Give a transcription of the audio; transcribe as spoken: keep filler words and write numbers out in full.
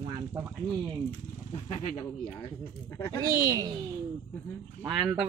Mantap anjing. Jagung iya. Anjing. Mantap.